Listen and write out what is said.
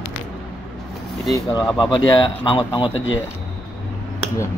Jadi kalau apa-apa dia mangut-mangut aja ya. Iya.